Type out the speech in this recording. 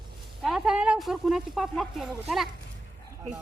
चला चला लवकर, कुणाची पाप लागते बघू, चला.